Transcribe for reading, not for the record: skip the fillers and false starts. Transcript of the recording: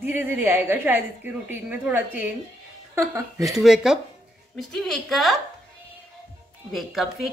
धीरे धीरे आएगा शायद इसकी रूटीन में थोड़ा change. Mishti wake up, Mishti wake up, wake up.